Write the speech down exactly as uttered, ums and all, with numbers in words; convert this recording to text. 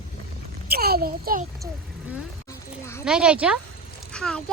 नाही द्यायचं.